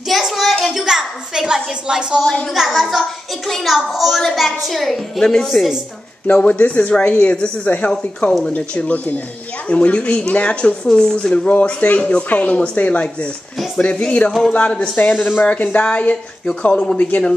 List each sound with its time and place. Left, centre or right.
0.1 s hands: centre
0.8 s a child's voice: centre
6.2 s speech: left
7.6 s a woman's voice: left
10.9 s speech: centre
11.3 s speech: left